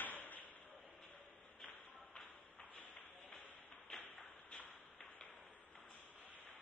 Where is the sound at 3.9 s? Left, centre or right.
Centre.